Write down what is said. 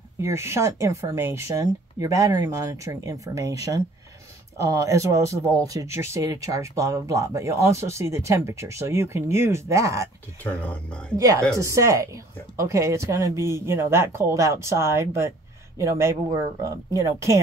Your shunt information, your battery monitoring information, as well as the voltage, your state of charge, blah, blah, blah. But you'll also see the temperature. So you can use that to turn on my battery. To say, okay, it's going to be, you know, that cold outside, but, you know, maybe we're, you know, camping.